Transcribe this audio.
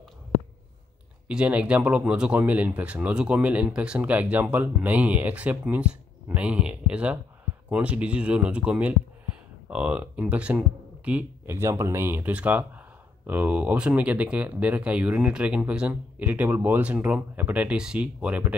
Is an example of nosocomial infection. Nosocomial infection का example नहीं है, एक्सेप्ट means नहीं है। ऐसा कौन सी डिजीज जो नोजोकोमियल इन्फेक्शन की एग्जाम्पल नहीं है? तो इसका ऑप्शन में क्या दे रखा है? Urinary tract infection, irritable bowel syndrome, hepatitis C और हेपेटाइटिस।